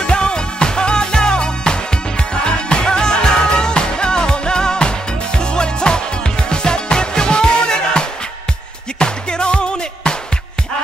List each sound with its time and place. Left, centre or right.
0.0 s music: left
9.0 s music: left